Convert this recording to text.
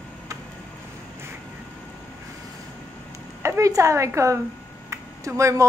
Every time I come to my mom.